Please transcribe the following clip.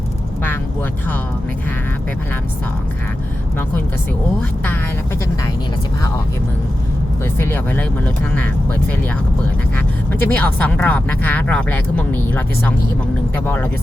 บางบัวทองนะคะ ไปพระราม2ค่ะ บางคนก็สิโอ้ยตายแล้วไปจังไดเนี่ยเราจะพาออกให้มึง เปิดไฟเลี้ยวไว้เลยเหมือนรถข้างหน้าเปิดไฟเลี้ยวเขาก็เปิดนะคะ มันจะมีออกสองรอบนะคะ รอบแรกคือหมองนี้รอบที่สองอีกหมองหนึ่งแต่ว่ารอบที่